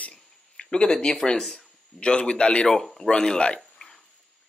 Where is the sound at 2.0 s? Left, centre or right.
Left.